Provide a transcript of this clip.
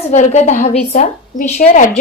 वर्ग 10वीचा विषय राज्य.